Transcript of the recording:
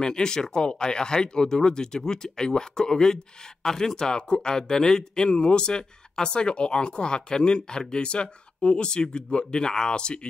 In shirqool ay ahayd oo dowladda Jabuuti ay wax ka ogeyd arrintaa ku aadanayd in Muuse asaga oo aan ku hakanin Hargeysa uu usii gudbo dhinacaasi.